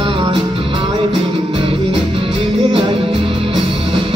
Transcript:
I've been looking.